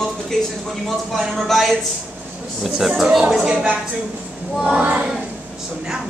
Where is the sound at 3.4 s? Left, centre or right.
Right.